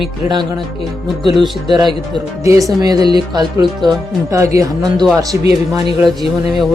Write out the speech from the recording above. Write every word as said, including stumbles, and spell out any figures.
ಕ್ರೀಡಾಂಗಣಕ್ಕೆ ನುಗ್ಗಲು ಸಿದ್ಧರಾಗಿದ್ದರು. ಇದೇ ಸಮಯದಲ್ಲಿ ಕಾಲ್ತುಳಿತ ಉಂಟಾಗಿ ಹನ್ನೊಂದು ಆರ್ಸಿಬಿ ಅಭಿಮಾನಿಗಳ ಜೀವನವೇ.